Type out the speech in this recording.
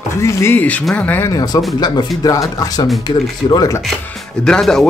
تقولي ليه اشمعنى يعني يا صبري؟ لا ما في دراعات أحسن من كده بكتير. أقول لك لا، الدراع ده.